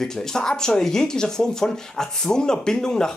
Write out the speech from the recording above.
Ich verabscheue jegliche Form von erzwungener Bindung nach